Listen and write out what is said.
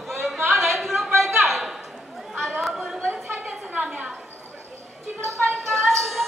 माल आहे तिकडं पैका आहे. अरे बरोबरच आहे त्याचं नाम्या. जिकडं पैका तिकडं.